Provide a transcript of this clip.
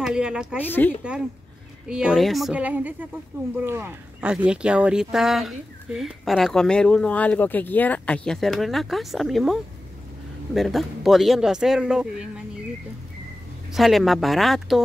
Salir a la calle lo quitaron. Y ya como que la gente se acostumbró a... Así es que ahorita, para comer uno algo que quiera, hay que hacerlo en la casa mismo, ¿verdad? Pudiendo hacerlo. Sí, bien manidito. Sale más barato.